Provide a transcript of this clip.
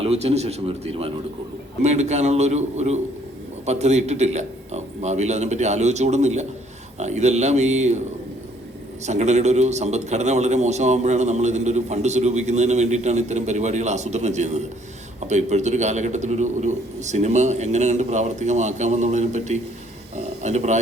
ആലോചിച്ചതിന് ശേഷം ഒരു തീരുമാനം എടുക്കുകയുള്ളൂ. സിനിമ എടുക്കാനുള്ളൊരു പദ്ധതി ഇട്ടിട്ടില്ല. ഭാവിയിൽ അതിനെപ്പറ്റി ആലോചിച്ചുകൂടുന്നില്ല. ഇതെല്ലാം ഈ സംഘടനയുടെ ഒരു സമ്പദ്ഘടന വളരെ മോശമാകുമ്പോഴാണ് നമ്മൾ ഇതിന്റെ ഒരു ഫണ്ട് സ്വരൂപിക്കുന്നതിന് വേണ്ടിയിട്ടാണ് ഇത്തരം പരിപാടികൾ ആസൂത്രണം ചെയ്യുന്നത്. അപ്പോൾ ഇപ്പോഴത്തെ ഒരു കാലഘട്ടത്തിലൊരു സിനിമ എങ്ങനെ കണ്ട് പ്രാവർത്തികമാക്കാമെന്നുള്ളതിനെപ്പറ്റി അതിന്റെ.